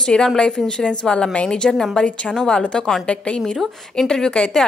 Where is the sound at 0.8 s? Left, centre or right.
Left.